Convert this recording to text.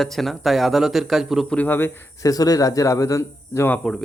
যাচ্ছে না, তাই আদালতের কাজ পুরোপুরিভাবে শেষ হলে রাজ্যের আবেদন জমা পড়বে।